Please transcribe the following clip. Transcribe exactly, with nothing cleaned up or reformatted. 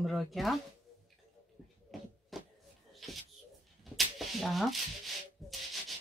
Rochia. Da.